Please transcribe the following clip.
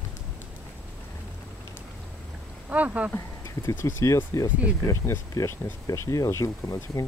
Ага. Ты тут ес, ес, не спешь, не спешь, не спешь. Ешь, жилку натяни.